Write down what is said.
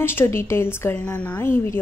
ಅಷ್ಟು ಡೀಟೇಲ್ಸ್ಗಳನ್ನ ನಾ ಈ ವಿಡಿಯೋ.